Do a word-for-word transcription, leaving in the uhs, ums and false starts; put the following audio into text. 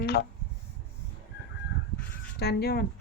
ครับ จารย์ยอด